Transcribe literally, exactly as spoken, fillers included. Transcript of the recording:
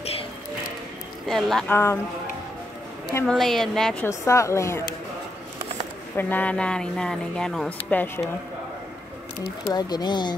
That um Himalaya natural salt lamp for nine ninety-nine. They got on special. You plug it in.